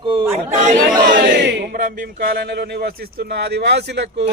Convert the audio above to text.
కుమ్రం భీం కాలనీలో నివసిస్తున్న ఆదివాసులకు.